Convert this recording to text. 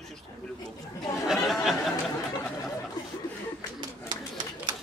Што былі хлопцы.